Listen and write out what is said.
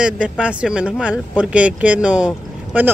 Despacio, menos mal, porque que no... Bueno,